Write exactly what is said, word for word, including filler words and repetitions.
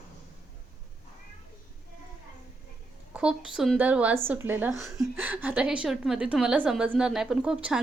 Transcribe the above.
खूप सुंदर वास सुटलेला. आता हे शूटमध्ये तुम्हाला समजणार नाही, पण खूप छान.